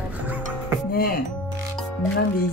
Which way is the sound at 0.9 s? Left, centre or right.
Left.